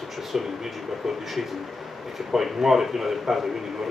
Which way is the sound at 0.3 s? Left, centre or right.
Centre.